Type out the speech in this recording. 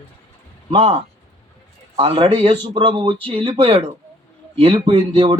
మా ఆల్రెడీ యేసు ప్రభు వచ్చి వెళ్ళిపోయాడు. వెళ్ళిపోయిన దేవుడు.